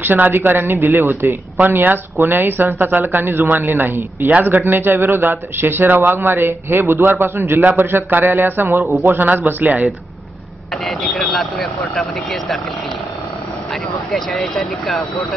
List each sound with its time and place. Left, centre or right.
0.0 s speech: right
0.7 s a man's voice: right
1.6 s a man's voice: right
11.3 s speech: centre
14.1 s speech: centre